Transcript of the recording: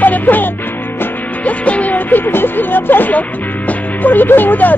By the plant. Yesterday we were at a petri dish using El Tesla. What are you doing with us?